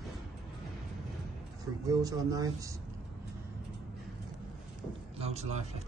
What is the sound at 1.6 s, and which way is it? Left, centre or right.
Speech, centre.